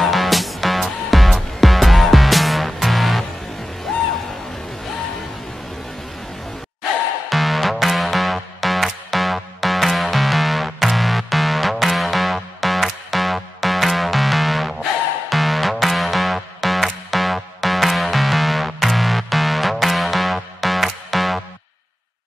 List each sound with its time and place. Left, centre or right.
0.0 s music: centre
7.2 s music: centre